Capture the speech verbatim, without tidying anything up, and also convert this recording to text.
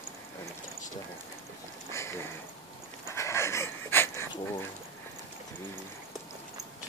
And touchdown. In four, three.